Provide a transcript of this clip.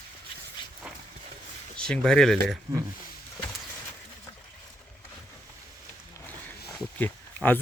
शेंग बाहेर आलेले आहे का? ओके. अजून.